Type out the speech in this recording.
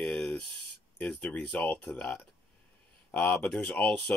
is the result of that. But there's also